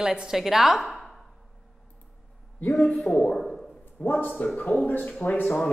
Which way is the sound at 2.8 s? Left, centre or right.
Centre.